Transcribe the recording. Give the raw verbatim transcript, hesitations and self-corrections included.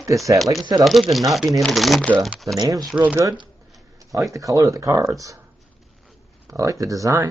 This set, like I said, other than not being able to read the, the names real good, I like the color of the cards. I like the design.